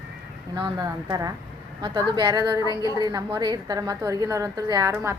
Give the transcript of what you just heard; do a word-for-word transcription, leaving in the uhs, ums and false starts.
ಏನೋ ಒಂದು ಅಂತಾರೆ. ಮತ್ತು ಅದು ಬೇರೆದವ್ರು ಇರಂಗಿಲ್ಲ ರೀ, ನಮ್ಮವರೇ ಇರ್ತಾರೆ. ಮತ್ತು ಹೊರಗಿನವ್ರು ಅಂತೂ ಯಾರೂ.